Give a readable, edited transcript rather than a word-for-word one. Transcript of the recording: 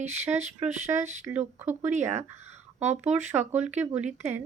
নিঃশ্বাস প্রশ্বাস লক্ষ্য করিয়া অপর সকলকে বলিতেন।